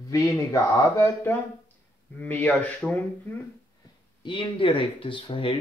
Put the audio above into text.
Weniger Arbeiter, mehr Stunden, indirektes Verhältnis.